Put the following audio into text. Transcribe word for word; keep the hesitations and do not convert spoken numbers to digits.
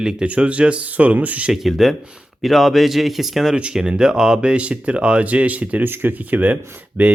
Birlikte çözeceğiz. Sorumuz şu şekilde. Bir A B C ikizkenar üçgeninde A B eşittir A C eşittir üç kök iki ve B